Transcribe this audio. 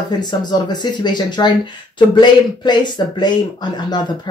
In some sort of a situation, trying to place the blame on another person.